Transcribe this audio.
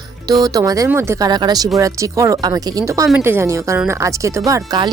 তো তোমাদের মধ্যে কারা কারা শিবরাত্রি করো আমাকে কিন্তু কমেন্টে জানিও, কারণ আজকে তো বার, কাল।